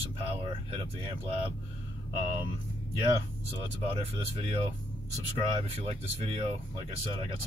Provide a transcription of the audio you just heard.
Some power, hit up the AMPLab. Yeah, so that's about it for this video. Subscribe if you like this video. Like I said, I got some